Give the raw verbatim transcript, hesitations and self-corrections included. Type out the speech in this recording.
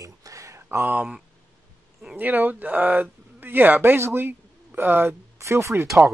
Um, you know, uh, yeah, basically, uh, feel free to talk.